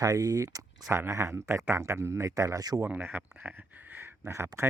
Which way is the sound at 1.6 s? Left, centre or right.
Right.